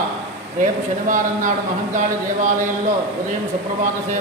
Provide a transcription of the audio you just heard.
రేపు శనివారం నాడు మహంకాళి దేవాలయంలో ఉదయం సుప్రభాత సేవ.